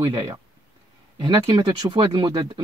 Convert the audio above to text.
ولاية. هنا كما تتشوفوا هذا.